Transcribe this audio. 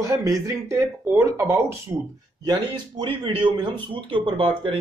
है measuring tape all about सूत, यानी इस पूरी वीडियो में हम सूत के ऊपर बात करेंगे।